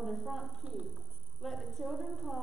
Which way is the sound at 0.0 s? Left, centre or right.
Centre.